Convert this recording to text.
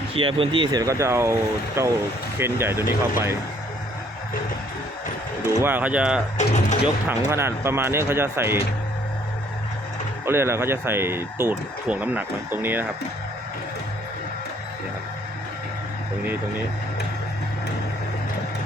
เคลียร์พื้นที่เสร็จก็จะเอาเจ้าเครนใหญ่ตัวนี้เข้าไป ดูว่าเขาจะ ยกถังขนาดประมาณนี้เขาจะใส่ เขาเรียกอะไรเขาจะใส่ตูดถ่วงน้ำหนักไหมตรงนี้นะครับ นี่ครับ ตรงนี้ตรงนี้